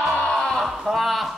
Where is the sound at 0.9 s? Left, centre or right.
Centre.